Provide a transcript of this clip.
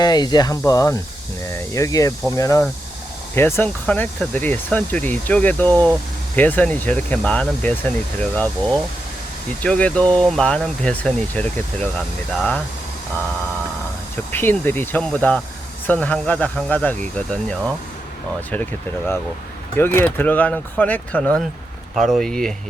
이제 한번 여기에 보면은 배선 커넥터들이 선줄이 이쪽에도 배선이 저렇게 많은 배선이 들어가고 이쪽에도 많은 배선이 저렇게 들어갑니다. 저 핀들이 전부 다 선 한 가닥 한 가닥이거든요. 저렇게 들어가고 여기에 들어가는 커넥터는 바로 이